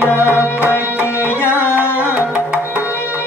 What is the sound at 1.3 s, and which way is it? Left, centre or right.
Tabla, left.